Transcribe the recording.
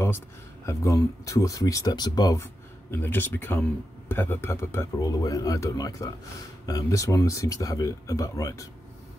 Past have gone 2 or 3 steps above, and they've just become pepper, pepper, pepper all the way, and I don't like that. This one seems to have it about right.